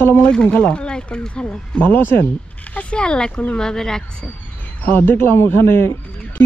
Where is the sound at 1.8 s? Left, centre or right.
Left.